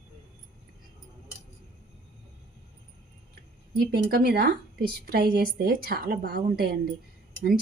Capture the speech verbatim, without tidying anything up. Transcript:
ఈ పెంక మీద ఫిష్ ఫ్రై చేస్తే చాలా బాగుంటాయండి. మంచి.